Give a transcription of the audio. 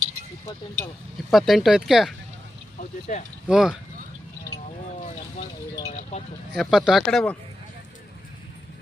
28. 28 ಇದಕ್ಕೆ? ಅವು ಜೊತೆ. ಹ್ಞೂ. ಅವು 80, ಇದು 70. 70. ಆ ಕಡೆ ಬಾ.